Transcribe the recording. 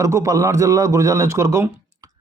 మేరకు పల్నాడు జిల్లా గురజాల నియోజకవర్గం.